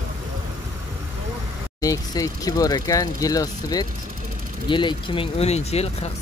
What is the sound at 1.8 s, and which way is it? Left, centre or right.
Speech, centre.